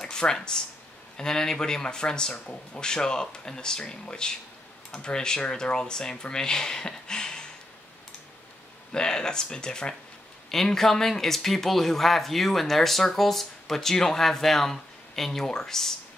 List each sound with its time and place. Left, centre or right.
0.0 s speech: centre
8.9 s speech: centre